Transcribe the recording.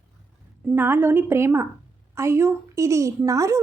నాలోని ప్రేమ. అయ్యో, ఇది నా రూమ్.